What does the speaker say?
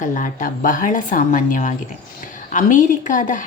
ಆಟ ಬಹಳ ಸಾಮಾನ್ಯವಾಗಿದೆ. ಅಮೇರಿಕಾದ.